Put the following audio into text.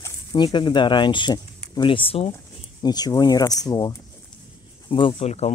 Никогда раньше в лесу ничего не росло. Был только